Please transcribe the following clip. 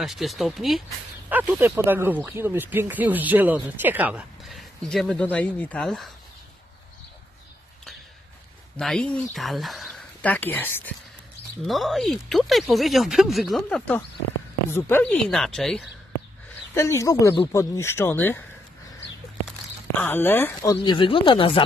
Stopni, a tutaj pod agrowłókniną jest pięknie już zielony. Ciekawe. Idziemy do Nainital. Nainital. Tak jest. No i tutaj powiedziałbym, wygląda to zupełnie inaczej. Ten liść w ogóle był podniszczony, ale on nie wygląda na